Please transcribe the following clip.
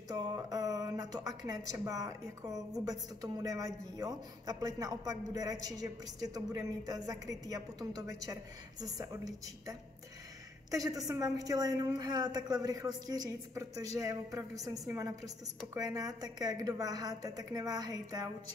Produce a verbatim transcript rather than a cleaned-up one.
To na to akné třeba jako vůbec to tomu nevadí, jo. Ta pleť naopak bude radši, že prostě to bude mít zakrytý a potom to večer zase odlíčíte. Takže to jsem vám chtěla jenom takhle v rychlosti říct, protože opravdu jsem s nima naprosto spokojená, tak kdo váháte, tak neváhejte a určitě.